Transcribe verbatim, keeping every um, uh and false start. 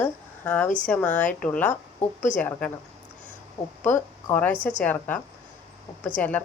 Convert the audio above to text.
ആവശ്യമായിട്ടുള്ള ഉപ്പ് ചേർക്കണം. ഉപ്പ് കുറേശ്ശെ ചേർക്കാം. ഉപ്പ് ചിലർ.